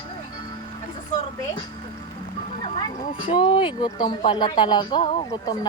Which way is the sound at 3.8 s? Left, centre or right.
Centre.